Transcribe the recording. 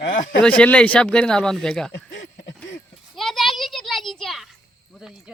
એ તો છેલ્લે હિસાબ કરીને હાલવાનું ભેગા. યાદ આવી કેટલા જીત્યા? હું તો જીત્યો.